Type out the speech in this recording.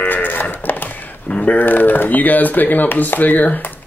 Brr. You guys picking up this figure?